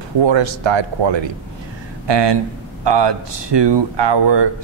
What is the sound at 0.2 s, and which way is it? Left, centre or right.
Speech, right.